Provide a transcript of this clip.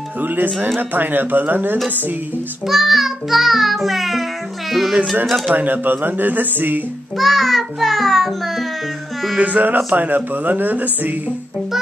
Who lives in a pineapple under the sea? Baba Mermaid. Who lives in a pineapple under the sea? Baba Mermaid. Who lives in a pineapple under the sea?